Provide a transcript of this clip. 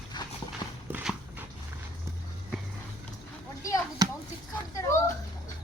ಒಡ್ಡಿ ಆಗುದಿಲ್ಲ, ಒಂದು ಸಿಕ್ಸ್ ಹೊಡ್ತಾರೆ.